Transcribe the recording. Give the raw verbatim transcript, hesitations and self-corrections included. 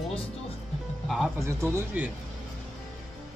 Gosto. Ah, fazer todo dia.